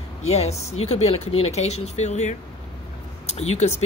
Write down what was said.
Yes, you could be in a communications field here. You could speak.